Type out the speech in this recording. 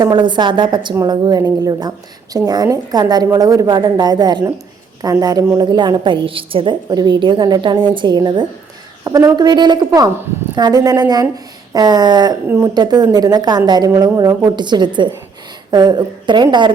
പച്ചമുളക്, സാധാ പച്ചമുളക് വേണമെങ്കിലും ഇടാം. പക്ഷെ ഞാൻ കാന്താരിമുളക് ഒരുപാട് ഉണ്ടായത് കാരണം കാന്താരിമുളകിലാണ് പരീക്ഷിച്ചത്. ഒരു വീഡിയോ കണ്ടിട്ടാണ് ഞാൻ ചെയ്യുന്നത്. അപ്പോൾ നമുക്ക് വീഡിയോയിലേക്ക് പോകാം. ആദ്യം തന്നെ ഞാൻ മുറ്റത്ത് നിന്നിരുന്ന കാന്താരിമുളക് മുഴുവൻ പൊട്ടിച്ചെടുത്ത് ഇത്രയും ഉണ്ടായിരുന്നു.